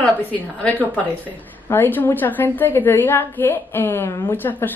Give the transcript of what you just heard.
A la piscina, a ver qué os parece. Me ha dicho mucha gente que te diga que muchas personas.